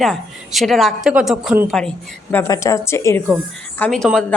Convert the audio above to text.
না, সেটা রাখতে কতক্ষণ পারে, ব্যাপারটা হচ্ছে এরকম। আমি তোমাদের।